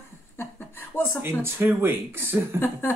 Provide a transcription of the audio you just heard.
What's in 2 weeks?